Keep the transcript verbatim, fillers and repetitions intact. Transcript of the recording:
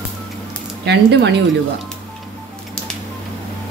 രണ്ട് മണി ഉലുവ.